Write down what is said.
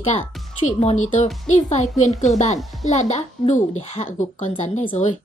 Cả. Chỉ Monitor đi vài quyền cơ bản là đã đủ để hạ gục con rắn này rồi.